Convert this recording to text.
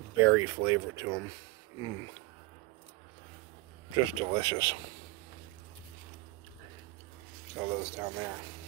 Berry flavor to them. Just delicious. All those down there.